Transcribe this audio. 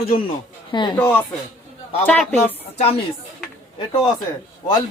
জন্য এটাও আছে। 4 পিস। চামিচ এটাও আছে। অয়েল।